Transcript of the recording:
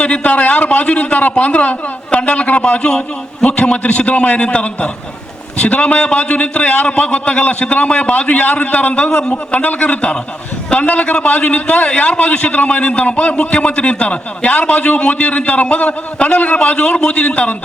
ನಿಂತಾರ. ಯಾರು ಬಾಜು ನಿಂತಾರಪ್ಪ ಅಂದ್ರ ತಂಡಲ್ಕರ ಬಾಜು ಮುಖ್ಯಮಂತ್ರಿ ಸಿದ್ದರಾಮಯ್ಯ ನಿಂತಾರಂತಾರ. ಸಿದ್ದರಾಮಯ್ಯ ಬಾಜು ನಿಂತ್ರೆ ಯಾರಪ್ಪ ಗೊತ್ತಾಗಲ್ಲ. ಸಿದ್ದರಾಮಯ್ಯ ಬಾಜು ಯಾರು ನಿಂತಾರ ಅಂತಂದ್ರೆ ತಂಡಲ್ಕರ್ ನಿಂತಾರ. ತಂಡಲ್ಕರ ಬಾಜು ನಿಂತ ಯಾರ ಬಾಜು ಸಿದ್ದರಾಮಯ್ಯ ನಿಂತಾರಪ್ಪ? ಮುಖ್ಯಮಂತ್ರಿ ನಿಂತಾರ. ಯಾರ ಬಾಜು ಮೋದಿ ನಿಂತಾರಪ್ಪ ಅಂದ್ರೆ ತಂಡಲ್ಕರ ಬಾಜು ಅವ್ರು ಮೋದಿ ನಿಂತಾರಂತ.